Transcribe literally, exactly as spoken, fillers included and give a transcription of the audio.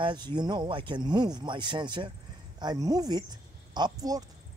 As you know, I can move my sensor. I move it upward.